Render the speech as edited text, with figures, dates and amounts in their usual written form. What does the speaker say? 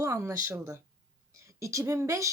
Anlaşıldı. 2005.